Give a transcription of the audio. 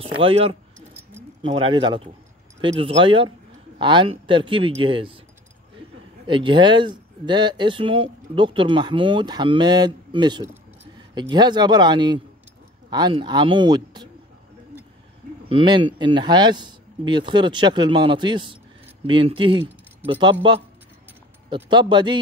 صغير، نور عليه ده على طول، فيديو صغير عن تركيب الجهاز. الجهاز ده اسمه دكتور محمود حماد ميثود. الجهاز عبارة عن إيه؟ عن عمود من النحاس بيتخرط شكل المغناطيس، بينتهي بطبة. الطبة دي.